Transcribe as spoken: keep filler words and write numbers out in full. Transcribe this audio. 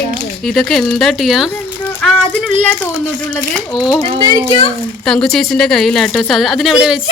ഇതൊക്കെ എന്താ ടിയാ? ആ, അതിനുള്ളിലാ തോന്നിട്ടുള്ളത്. ഓ, തങ്കു ചേച്ചിന്റെ കയ്യിലാട്ടോ സാധനം. അതിനെവിടെ വെച്ച്?